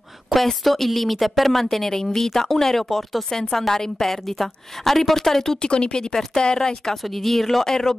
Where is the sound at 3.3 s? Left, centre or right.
Left.